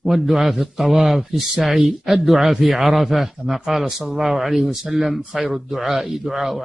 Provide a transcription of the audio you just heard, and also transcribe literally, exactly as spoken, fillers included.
والدعاء في الطواف، في السعي، الدعاء في عرفة كما قال صلى الله عليه وسلم: خير الدعاء دعاء.